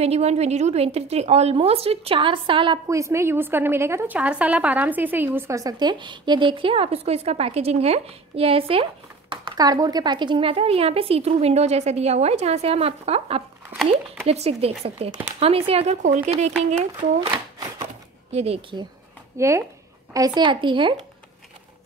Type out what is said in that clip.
21, 22, 23, almost 4 साल आपको इसमें यूज़ करने मिलेगा। तो 4 साल आप आराम से इसे यूज़ कर सकते हैं। ये देखिए आप इसको, इसका पैकेजिंग है, ये ऐसे कार्डबोर्ड के पैकेजिंग में आता है और यहाँ पे सी थ्रू विंडो जैसे दिया हुआ है जहाँ से हम अपनी लिपस्टिक देख सकते हैं। हम इसे अगर खोल के देखेंगे तो ये देखिए, ये ऐसे आती है।